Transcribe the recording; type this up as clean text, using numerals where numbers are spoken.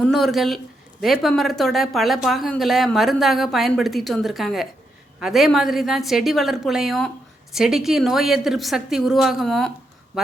முன்னோர்கள் வேப்ப மரத்தோட பல பாகங்களை மருந்தாக பயன்படுத்திட்டு வந்திருக்காங்க. அதே மாதிரி தான் செடி வளர்ப்புலையும் செடிக்கு நோய் எதிர்ப்பு சக்தி உருவாகவும்.